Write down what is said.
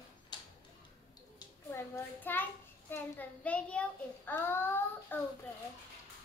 One more time, then the video is all over.